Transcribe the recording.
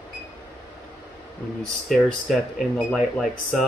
When you stair step in the light like so,